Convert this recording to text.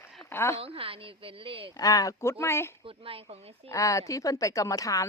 25 นี่เป็นเลข กุดใหม่ กุดใหม่ของแม่ชี ที่เพิ่นไปกรรมฐาน